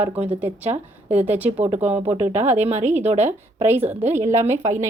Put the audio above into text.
இருக்கும். இது தைச்சி போட்டுக்கிட்டா. அதே மாதிரி இதோட ப்ரைஸ் வந்து எல்லாமே 5.